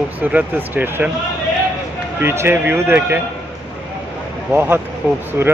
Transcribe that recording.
खूबसूरत स्टेशन, पीछे व्यू देखें, बहुत खूबसूरत।